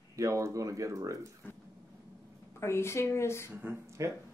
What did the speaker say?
Y'all are going to get a roof. Are you serious? Mm-hmm. Yep.